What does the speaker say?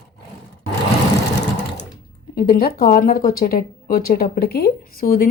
ఈ విధంగా కార్నర్కి వచ్చేటప్పటికి సూదిని.